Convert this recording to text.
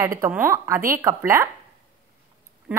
எடுத்தோமோ அதே கப்பில்.